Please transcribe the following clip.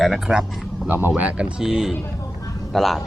นะครับ เรามาแวะกันที่ ตลาด